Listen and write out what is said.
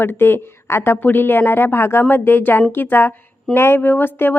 पडते. आता पुढील येणाऱ्या भागामध्ये जानकीचा न्यायव्यवस्थेवर.